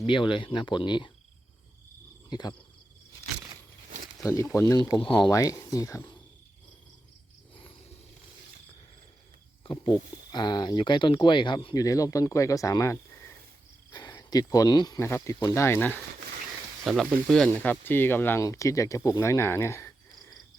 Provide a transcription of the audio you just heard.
เบี้ยวเลยนะผลนี้ นี่ครับ ส่วนอีกผลหนึ่งผมห่อไว้นี่ครับ ก็ปลูก อยู่ใกล้ต้นกล้วยครับ อยู่ในร่มต้นกล้วยก็สามารถ ติดผลนะครับ ติดผลได้นะ สำหรับเพื่อนๆนะครับ ที่กำลังคิดอยากจะปลูกน้อยหนาเนี่ย